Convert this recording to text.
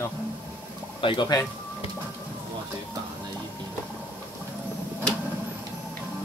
第二個 pan。我自己彈啊呢邊。